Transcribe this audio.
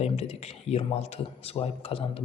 Dedik. 26 swipe kazandım.